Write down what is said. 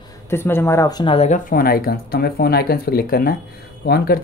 तो इसमें जो हमारा ऑप्शन आ जाएगा फ़ोन आइकन्स, तो हमें फ़ोन आइकन्स पर क्लिक करना है। ऑन करते।